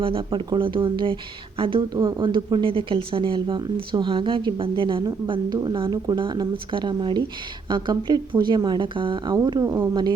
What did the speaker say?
ಪಡ್ಕೊಳ್ಳೋದು ಅಂದರೆ ಅದು ಒಂದು ಪುಣ್ಯದ ಕೆಲಸನೇ ಅಲ್ವಾ? ಸೊ ಹಾಗಾಗಿ ಬಂದೆ ನಾನು. ಬಂದು ನಾನು ಕೂಡ ನಮಸ್ಕಾರ ಮಾಡಿ ಕಂಪ್ಲೀಟ್ ಪೂಜೆ ಮಾಡೋಕೆ ಅವರು ಮನೆ.